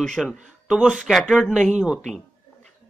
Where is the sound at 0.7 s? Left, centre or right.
Centre.